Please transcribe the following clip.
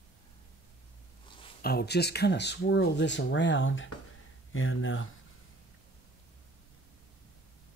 I'll just kind of swirl this around and